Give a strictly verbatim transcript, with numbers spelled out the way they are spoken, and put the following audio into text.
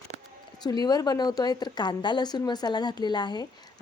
चुलीवर बनवतोय तर कांदा लसूण मसाला घातलेला आहे.